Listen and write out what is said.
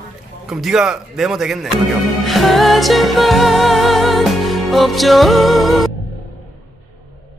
그럼 네가 내면 되겠네, 가격. 하지만 없죠.